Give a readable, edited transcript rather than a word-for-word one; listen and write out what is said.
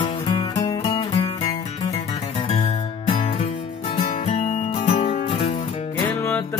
Que lo